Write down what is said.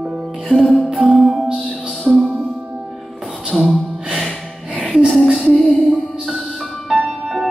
Il y en a pas sur 100, pourtant ils existent.